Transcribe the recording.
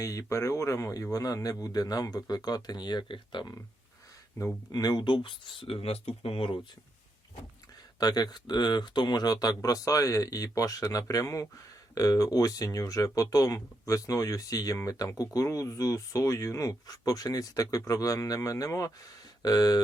Її переоремо, і вона не буде нам викликати ніяких там неудобств в наступному році. Так як хто може отак бросає і паше напряму осінню вже, потім весною сіємо ми там кукурудзу, сою, ну, по пшениці такої проблеми нема.